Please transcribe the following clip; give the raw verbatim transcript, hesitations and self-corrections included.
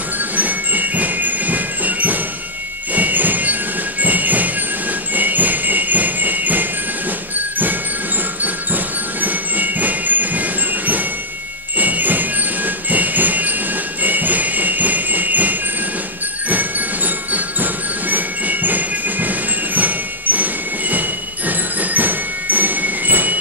(no speech)